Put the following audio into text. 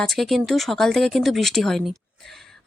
আজকে কিন্তু সকাল থেকে কিন্তু বৃষ্টি হয়নি।